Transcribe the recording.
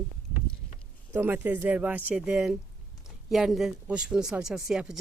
Domatesler bahçeden. Yarın da kuşburnu salçası yapacağım.